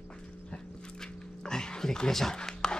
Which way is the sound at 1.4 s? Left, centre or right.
Centre.